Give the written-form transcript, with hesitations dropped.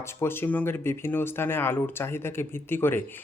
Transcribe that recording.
পশ্চিমবঙ্গের বিভিন্ন স্থানে আলুর চাহিদাকে ভিত্তি করে।